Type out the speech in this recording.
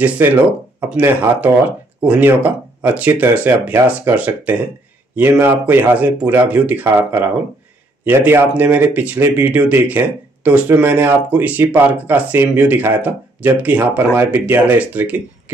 जिससे लोग अपने हाथों और कोहनियों का अच्छी तरह से अभ्यास कर सकते हैं। ये मैं आपको यहाँ से पूरा व्यू दिखा पा रहा हूँ। यदि आपने मेरे पिछले वीडियो देखे हैं तो उसमें मैंने आपको इसी पार्क का सेम व्यू दिखाया था, जबकि यहाँ पर हमारे विद्यालय स्तर की।